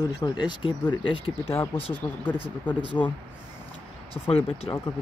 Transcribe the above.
Esh.